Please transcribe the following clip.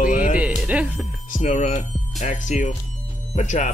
We did. Snorunt, Axial, Machop.